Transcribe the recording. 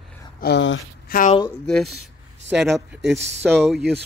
How this setup is so useful.